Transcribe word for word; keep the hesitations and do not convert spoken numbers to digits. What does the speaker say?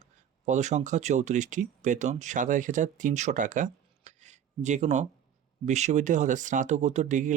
পদসংখ্যা চৌত্রিশটি, বেতন সাতাইশ হাজার তিনশো টাকা। যে কোনো বিশ্ববিদ্যালয় হতে স্নাতকোত্তর ডিগ্রি।